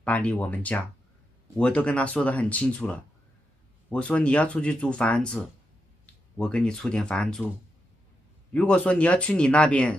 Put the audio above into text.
搬离我们家，我都跟他说得很清楚了。我说你要出去租房子，我给你出点房租。如果说你要去你那边。